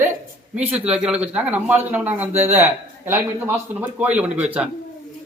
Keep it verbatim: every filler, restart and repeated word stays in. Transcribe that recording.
மீசத்தில் வைக்கிற அளவுக்கு வச்சுட்டாங்க. நம்ம ஆளுங்க என்ன பண்ணாங்க, அந்த இதை எல்லாருமே எடுத்து மாசம் சொன்ன மாதிரி கோயிலில் கொண்டு போய் வச்சாங்க.